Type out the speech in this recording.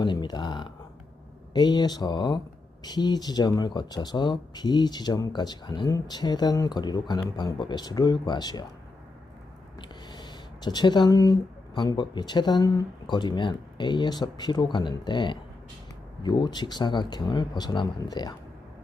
입니다. A에서 P 지점을 거쳐서 B 지점까지 가는 최단 거리로 가는 방법의 수를 구하시오. 자, 최단 거리면 A에서 P로 가는데 요 직사각형을 벗어나면 안 돼요.